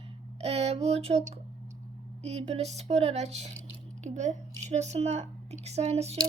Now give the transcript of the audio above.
Bu çok böyle spor araç gibi. Şurasında dikiz aynası yok.